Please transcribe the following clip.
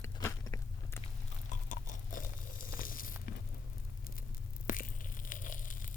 (no speech)